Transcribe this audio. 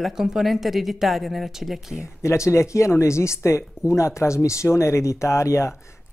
La componente ereditaria nella celiachia. Nella celiachia non esiste una trasmissione ereditaria.